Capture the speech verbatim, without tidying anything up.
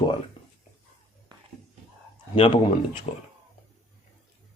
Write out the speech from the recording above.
జ్ఞాపకం అందించుకోవాలి.